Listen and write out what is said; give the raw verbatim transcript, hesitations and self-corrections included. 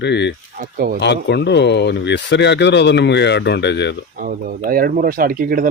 ಹಾಕೋಬೋದು. ಹಾಕೊಂಡು ನೀವು ಎಷ್ಟು ಸರಿ ಹಾಕಿದ್ರು ಅದು ನಿಮಗೆ ಅಡ್ವಾಂಟೇಜ್ ಅದು. ಹೌದೌದು, ಎರಡು ಮೂರು ವರ್ಷ ಅಡಿಕೆ ಗಿಡದಲ್ಲಿ.